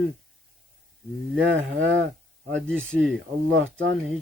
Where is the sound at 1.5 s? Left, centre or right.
Right.